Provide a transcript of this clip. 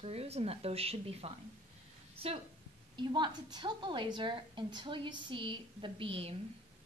Screws and that those should be fine. So you want to tilt the laser until you see the beam.